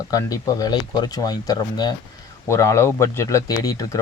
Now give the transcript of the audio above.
கண்டிப்பாக விலை குறைச்சி வாங்கி தர்றோங்க. ஒரு அளவு பட்ஜெட்டில் தேடிட்டு இருக்கிற.